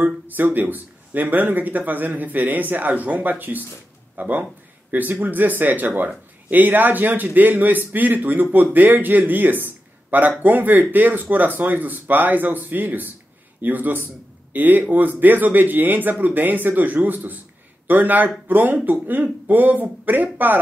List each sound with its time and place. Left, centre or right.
0.0 s speech: right